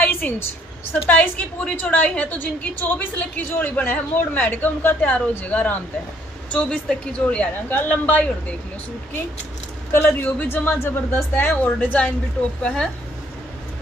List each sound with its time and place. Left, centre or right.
0.0 s a sound: left
1.0 s a woman's voice: left
9.9 s a woman's voice: left; by 12.9 s centre